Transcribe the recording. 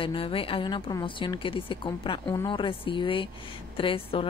Hay una promoción que dice compra uno, recibe $3.